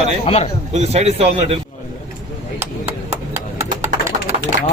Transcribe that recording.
కొద్దిగా సైడ్ ఇస్తే వాళ్ళు.